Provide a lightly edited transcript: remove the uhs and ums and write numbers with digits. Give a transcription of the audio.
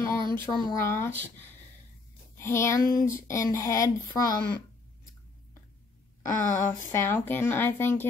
Arms from Ross. Hands and head from Falcon, I think.